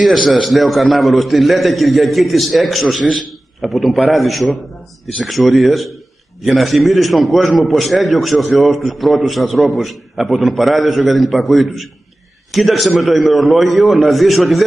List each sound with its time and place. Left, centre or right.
0.0 s a man's voice: centre